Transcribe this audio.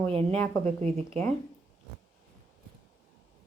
ಎಣ್ಣೆ ಹಾಕೋಬೇಕು ಇದಕ್ಕೆ.